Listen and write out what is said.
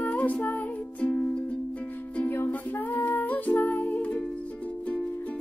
Flashlight, you're my flashlight.